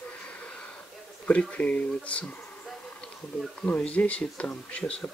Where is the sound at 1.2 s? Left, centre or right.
Left.